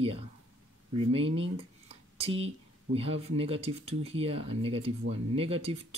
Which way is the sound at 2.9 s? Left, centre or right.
Centre.